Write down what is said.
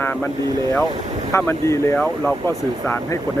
มันดีแล้ว ถ้ามันดีแล้วเราก็สื่อสารให้คน